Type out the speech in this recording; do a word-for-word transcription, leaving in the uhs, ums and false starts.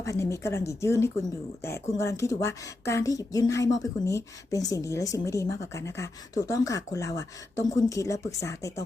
พันธมิตรกำลังหยิบยื่นให้คุณอยู่ แต่คุณกำลังคิดอยู่ว่าการที่หยิบยื่นให้มอบให้คนนี้เป็นสิ่งดีและสิ่งไม่ดีมากกว่ากันนะคะ ถูกต้องค่ะคนเราอ่ะต้องครุ่นคิดและปรึกษาไตร่ตรอง